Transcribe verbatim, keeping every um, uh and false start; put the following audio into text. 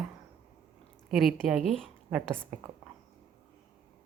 ಈ ರೀತಿಯಾಗಿ ಲಟ್ಟಿಸ್ಬೇಕು.